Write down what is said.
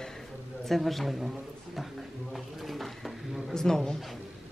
Це важливо. Так. Знову.